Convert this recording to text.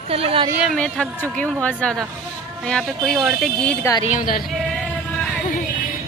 चक्कर लगा रही है, मैं थक चुकी हूँ बहुत ज़्यादा। यहाँ पे कोई औरतें गीत गा रही हैं उधर।